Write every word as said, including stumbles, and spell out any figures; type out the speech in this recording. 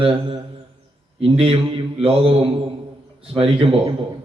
ഇന്ത്യയും ലോകവും സ്മരിക്കുമ്പോൾ.